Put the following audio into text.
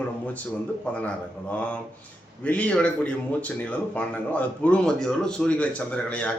மூச்சு வந்து 16 அங்குலம். வெளியே விடக்கூடிய மூச்சு நீளம் வந்து 12 அங்குலம். அது புருவ மத்திய சூரியகலை சந்திரகலையாக.